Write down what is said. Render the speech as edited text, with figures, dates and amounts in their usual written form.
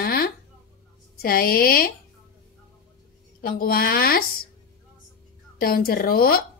Jahe, lengkuas, daun jeruk.